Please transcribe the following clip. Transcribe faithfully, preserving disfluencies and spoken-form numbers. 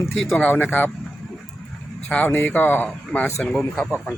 ที่ตัวเรานะครับ เช้านี้ก็มาสวนลุมครับออกกำลัง